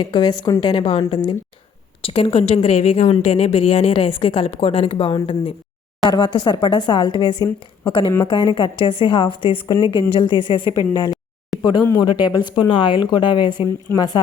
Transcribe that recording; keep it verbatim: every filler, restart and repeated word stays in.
ఎక్కువ వేసుకుంటేనే బాగుంటుంది. చికెన్ కొంచెం గ్రేవీగా ఉంటేనే బిర్యానీ రైస్కి కలుపుకోవడానికి బాగుంటుంది. తర్వాత సరిపడా సాల్ట్ వేసి ఒక నిమ్మకాయని కట్ చేసి హాఫ్ తీసుకుని గింజలు తీసేసి పిండాలి. ఇప్పుడు మూడు table spoon oil కూడా వేసి మసాలా.